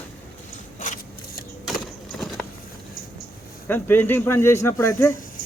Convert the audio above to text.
కానీ పెయింటింగ్ పని చేసినప్పుడు అయితే.